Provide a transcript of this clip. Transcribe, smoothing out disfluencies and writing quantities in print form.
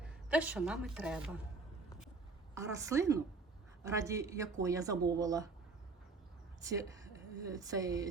Те, що нам і треба. А рослину, раді якої я замовила.